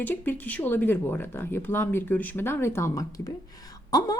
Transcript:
Bir kişi olabilir bu arada. Yapılan bir görüşmeden ret almak gibi. Ama